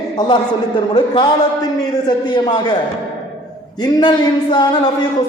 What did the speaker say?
அல்லாஹ் சொல்லித் தரும்போது காலத்தின் மீது சத்தியமாக, இன்னல் இன்சான லஃபீ.